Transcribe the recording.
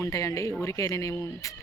ఉంటాయండి. ఊరికే నేనేమో.